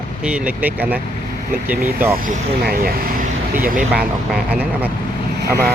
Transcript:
ที่เล็กๆอ่ะนะมันจะมีดอกอยู่ข้างในอ่ะที่ยังไม่บานออกมา อันนั้นเอามา